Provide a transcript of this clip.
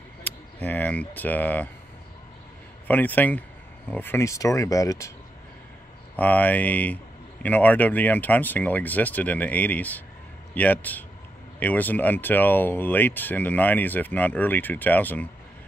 And funny thing, or funny story about it, RWM time signal existed in the 80s, yet it wasn't until late in the 90s, if not early 2000,